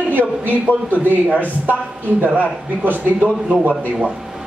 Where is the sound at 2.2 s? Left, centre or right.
Right.